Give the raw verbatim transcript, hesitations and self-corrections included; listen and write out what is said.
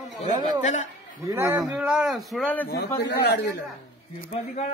చూడాలి తిరుపతి. తిరుపతి.